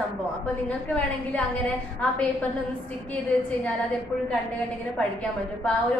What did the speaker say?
സംഭവം. അപ്പൊ നിങ്ങൾക്ക് വേണമെങ്കിൽ അങ്ങനെ ആ പേപ്പറിൽ ഒന്ന് സ്റ്റിക്ക് ചെയ്ത് വെച്ച് കഴിഞ്ഞാൽ അത് എപ്പോഴും കണ്ട് കണ്ടിങ്ങനെ പഠിക്കാൻ പറ്റും. അപ്പൊ ആ ഒരു